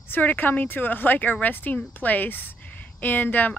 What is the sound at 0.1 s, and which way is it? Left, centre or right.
Speech, left.